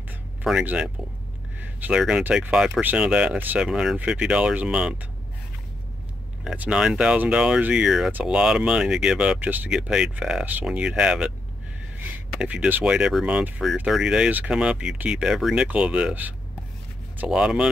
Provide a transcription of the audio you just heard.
For an example. So they're going to take 5% of that. That's $750 a month. That's $9,000 a year. That's a lot of money to give up just to get paid fast when you'd have it. If you just wait every month for your 30 days to come up, you'd keep every nickel of this. It's a lot of money.